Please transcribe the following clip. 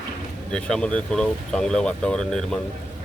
देशामध्ये थोडं चांगलं वातावरण निर्माण.